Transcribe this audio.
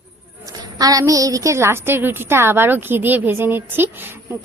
আর আমি এইদিকে লাস্টের রুটিটা আবারও ঘি দিয়ে ভেজে নিচ্ছি।